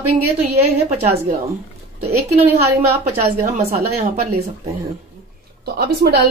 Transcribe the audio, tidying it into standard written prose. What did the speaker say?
नापेंगे तो ये है 50 ग्राम। तो 1 किलो निहारी में आप 50 ग्राम मसाला यहाँ पर ले सकते हैं। तो अब इसमें डाल